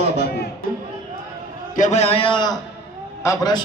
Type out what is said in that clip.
બાપુ કે ભાઈ અહીંયા આ પ્રશ્ન.